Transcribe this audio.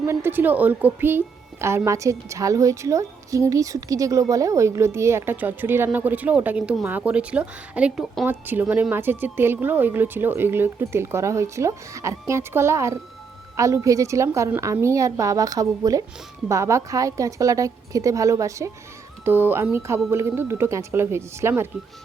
মেনুতে ছিল ওলকপি আর মাছের ঝাল হয়েছিল, চিংড়ি শুটকি যেগুলো বলে ওইগুলো দিয়ে একটা চচ্চড়ি রান্না করেছিল, ওটা কিন্তু মা করেছিল। আর একটু অঁচ ছিল, মানে মাছের যে তেলগুলো ওইগুলো ছিল, ওইগুলো একটু তেল করা হয়েছিল। আর কাঁচকলা আর আলু ভেজেছিলাম, কারণ আমি আর বাবা খাবো বলে, বাবা খায় কাঁচকলাটা খেতে ভালোবাসে, তো আমি খাবো বলে কিন্তু দুটো কাঁচকলা ভেজেছিলাম আর কি।